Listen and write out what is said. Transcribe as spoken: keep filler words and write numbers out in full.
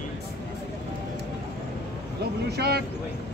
Hello, blue shirt.